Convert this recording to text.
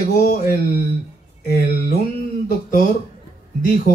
Llegó un doctor, dijo.